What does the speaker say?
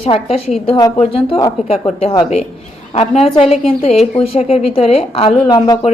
শাকটা সিদ্ধ হওয়া পর্যন্ত অপেক্ষা করতে হবে। আপনারা চাইলে কিন্তু এই পুঁই শাকের ভিতরে আলু লম্বা করে।